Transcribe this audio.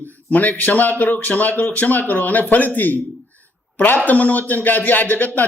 મને ક્ષમા કરો, ક્ષમા કરો, ક્ષમા કરો. અને ફરીથી પ્રાપ્ત મનોવચન કાયાથી આ જગતના.